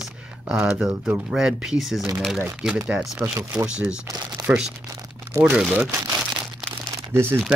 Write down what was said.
The red pieces in there that give it that Special Forces First Order look. This is